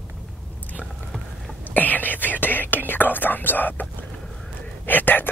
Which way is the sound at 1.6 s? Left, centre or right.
Left.